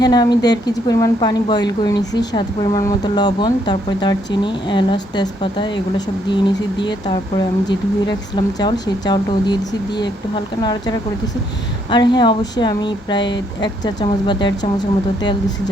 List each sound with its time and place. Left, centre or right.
0.0 s a woman's voice: centre
7.3 s a woman's voice: centre